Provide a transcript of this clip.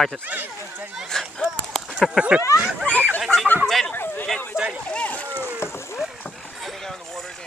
That's it, Daddy. Get Daddy. Let me go in the water again.